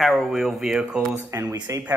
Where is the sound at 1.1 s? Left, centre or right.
Right.